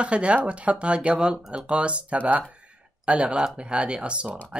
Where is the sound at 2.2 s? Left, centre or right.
Right.